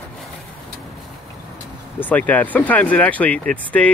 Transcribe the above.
Just like that. Sometimes it stays.